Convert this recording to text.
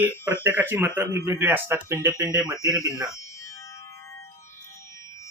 प्रत्येकाची मतं वेगवेगळी असतात, पिंडे पिंडे मतीर भिन्न.